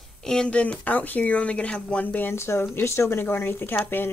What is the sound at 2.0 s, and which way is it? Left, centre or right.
Speech, left.